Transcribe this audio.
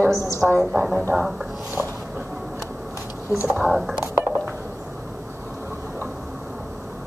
It was inspired by my dog. He's a pug.